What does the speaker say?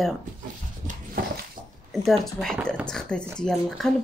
دارت واحد التخطيط ديال القلب.